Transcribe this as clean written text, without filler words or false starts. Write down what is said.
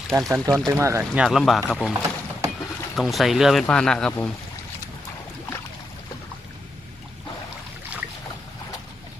การสัญจรไปมากอะยากลำบากครับผม ต้องใส่เรือเป็นพาหนะครับผม